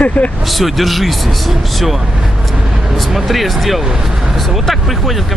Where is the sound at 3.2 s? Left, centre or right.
Centre.